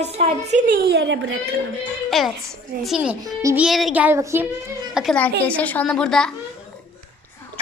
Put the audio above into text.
Arkadaşlar, Tini'yi yere bırakalım. Evet. Tini bir yere gel bakayım. Bakın arkadaşlar, şu anda burada.